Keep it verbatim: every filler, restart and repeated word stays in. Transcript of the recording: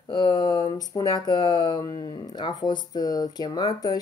Spunea că a fost chemată.